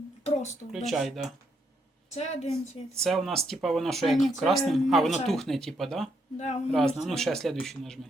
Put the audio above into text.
Просто. Включай, да. Це один цвет. Це у нас, типа, воно що як А, ні, це красним? А, воно мерцає. тухне, типа, да? Да, воно Разно. Ну, мерцає. ще следующий нажми.